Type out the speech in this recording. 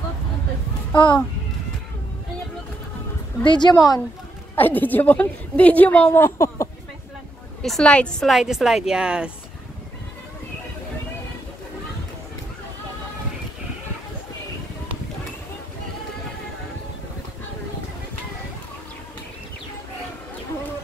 Oh. Digimon. Ay, Digimon. Digimomo. Slide, slide, slide. Yes.